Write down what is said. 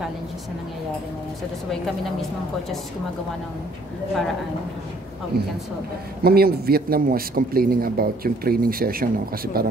Challenges na nangyayari ngayon. So that's why kami na mismo ang coaches gumagawa ng paraan how we can solve it. Ma'am, yung Vietnam was complaining about yung training session, no? Kasi parang